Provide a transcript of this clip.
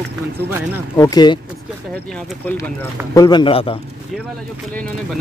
मंसूबा है ना, ओके, उसके तहत यहाँ पे पुल बन रहा था। पुल बन रहा था। ये वाला जो पुल है इन्होंने।